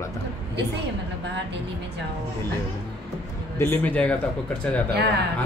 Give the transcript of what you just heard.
ऐसे ही है, मतलब बाहर दिल्ली में जाओ। दिल्ली में जाएगा तो आपको खर्चा ज़्यादा होगा।